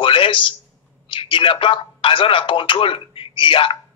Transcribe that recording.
Congolaise, il n'a pas, aza na contrôle ya.